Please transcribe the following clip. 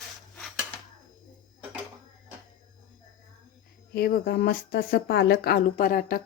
हे बघा, मस्त असं पालक आलू पराठा.